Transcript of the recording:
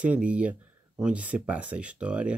Oceania, onde se passa a história.